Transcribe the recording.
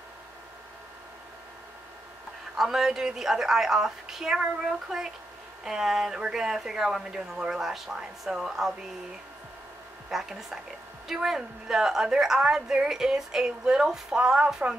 I'm going to do the other eye off camera real quick, and we're going to figure out what I'm going to do in the lower lash line. So I'll be back in a second. Doing the other eye, there is a little fallout from